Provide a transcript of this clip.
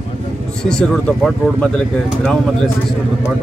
CC రోడ్డుతో పాటు road మధ్యలోకి, గ్రామం మధ్యలో సీసీ రోడ్డుతో పాటు.